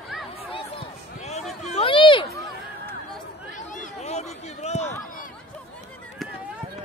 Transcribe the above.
Тони! Браво, Ники, браво!